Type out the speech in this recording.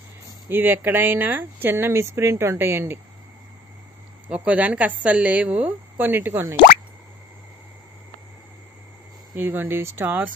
ఇవి ఎక్కడైనా చిన్న మిస్ప్రింట్ ఉంటాయండి. ఒక్కోదానికి అస్సలు లేవు, కొన్నిటికి ఉన్నాయి. ఇదిగోండి, ఇవి స్టార్స్.